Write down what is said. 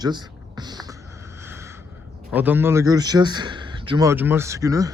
Adamlarla görüşeceğiz. Cuma cumartesi günü.